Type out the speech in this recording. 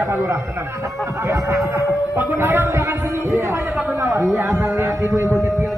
Pak Lurah, tenang. Pak Gunawan jangan senyum-senyum aja Pak Gunawan. Iya, asal lihat ibu-ibu kecil.